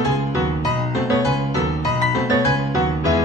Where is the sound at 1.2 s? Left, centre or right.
Centre.